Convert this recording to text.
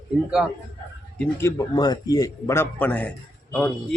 इनकी ये बड़प्पन है और।